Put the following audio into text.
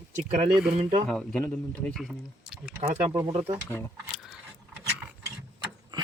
Check करायला 2 मिनिटं. हो, घे ना 2 मिनिटं, काही नाही. काय काम मोटर तर. हो.